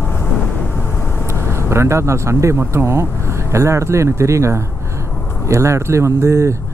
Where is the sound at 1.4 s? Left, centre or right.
Right.